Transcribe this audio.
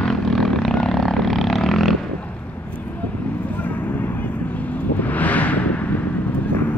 (no speech)